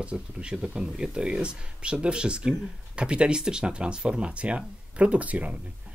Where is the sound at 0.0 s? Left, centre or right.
Right.